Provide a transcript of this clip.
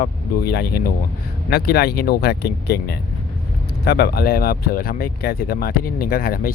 อบดูกีฬายิงธนู นักกีฬายิงธนูขนาดเก่งๆเนี่ย ถ้าแบบอะไรมาเผลอทำให้แกเสียสมาธินิดนึงก็อาจจะทำให้